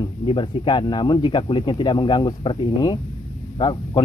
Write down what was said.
Dibersihkan. Namun jika kulitnya tidak mengganggu seperti ini,